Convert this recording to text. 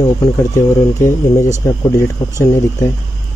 Open करते हो और उनके इमेजेस पे आपको डिलीट का ऑप्शन नहीं दिखता है।